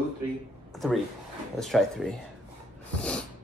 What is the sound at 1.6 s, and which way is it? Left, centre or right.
Speech, centre.